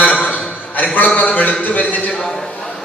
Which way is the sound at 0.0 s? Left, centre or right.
Left.